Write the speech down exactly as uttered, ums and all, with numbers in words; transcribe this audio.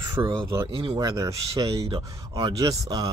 Shrubs or anywhere there's shade, or, or just uh,